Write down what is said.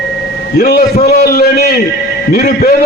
ఇళ్ల స్థలాలు లేని నిరుపేద.